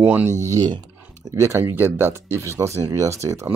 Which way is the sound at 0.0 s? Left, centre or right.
Right.